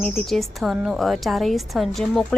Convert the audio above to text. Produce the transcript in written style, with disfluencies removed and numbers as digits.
तिचे स्तन, चारही स्तन जे मोकळे.